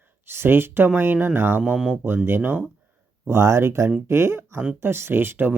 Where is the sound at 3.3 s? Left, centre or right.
Right.